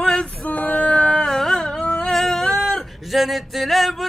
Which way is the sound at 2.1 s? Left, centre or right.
Centre.